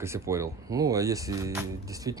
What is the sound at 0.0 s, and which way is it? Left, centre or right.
Speech, centre.